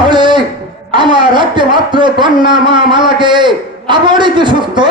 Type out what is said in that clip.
তাহলে আমার একটি মাত্র কন্যা মা মালাকে আপনি কি সুস্থ?